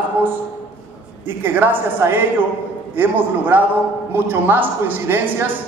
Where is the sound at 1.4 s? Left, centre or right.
Right.